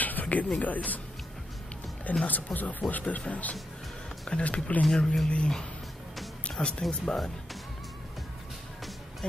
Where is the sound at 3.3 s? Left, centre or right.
Left.